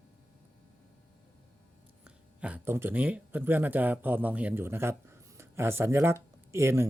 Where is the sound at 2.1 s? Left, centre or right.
Centre.